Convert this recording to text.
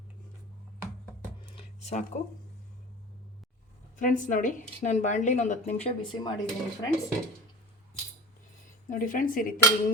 ಸಾಕು ಫ್ರೆಂಡ್ಸ್. ನೋಡಿ, ನಾನು ಬಾಣಲಿನ ಒಂದು 10 ನಿಮಿಷ ಬಿಸಿ ಮಾಡಿದ್ದೀನಿ ಫ್ರೆಂಡ್ಸ್. ನೋಡಿ ಫ್ರೆಂಡ್ಸ್, ಈ ರೀತಿ ರಿಂಗ್.